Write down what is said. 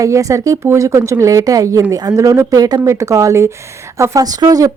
అయ్యేసరికి పూజ కొంచెం లేటే అయ్యింది. అందులోనూ పీఠం పెట్టుకోవాలి. ఫస్ట్ రోజు.